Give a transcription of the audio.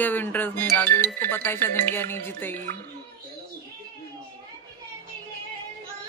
अब इंटरेस्ट नहीं रहा क्योंकि उसको पता है शायद इंडिया नहीं जीतेगी।